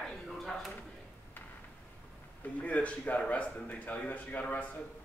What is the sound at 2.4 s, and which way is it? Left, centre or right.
Speech, left.